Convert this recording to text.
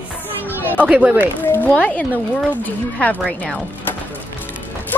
Okay, wait, wait. What in the world do you have right now?